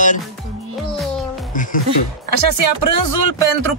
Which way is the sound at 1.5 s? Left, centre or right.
Left.